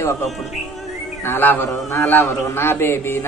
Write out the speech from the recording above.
ఒకప్పుడు. నా లవరు, నా లవరు, నా బేబీ.